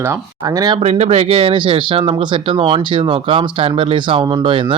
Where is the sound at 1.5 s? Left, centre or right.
Right.